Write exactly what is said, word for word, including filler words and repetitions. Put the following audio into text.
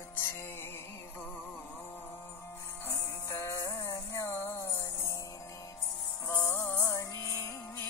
చేవు అంత జ్ఞానిని మానిని.